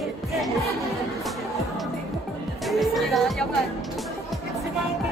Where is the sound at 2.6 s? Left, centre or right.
Centre.